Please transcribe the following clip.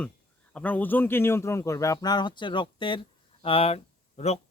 আপনার ওজনকে নিয়ন্ত্রণ করবে, আপনার হচ্ছে রক্ত।